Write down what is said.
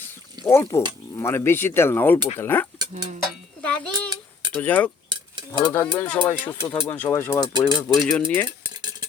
অল্প, মানে বেশি তেল না, অল্প তেল। হ্যাঁ। দাদি। তো যাই হোক, ভালো থাকবেন সবাই, সুস্থ থাকবেন সবাই, সবার পরিবার পরিজন নিয়ে।